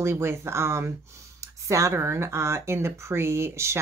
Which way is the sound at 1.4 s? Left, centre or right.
Right.